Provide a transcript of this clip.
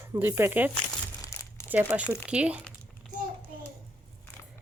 2 packet চেপা শুটকি।